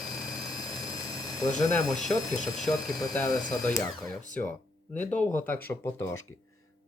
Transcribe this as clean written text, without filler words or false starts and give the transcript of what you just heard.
Поженемо щётки, щоб щётки притерлися до якоря. Все. Недовго, так, щоб потрошки.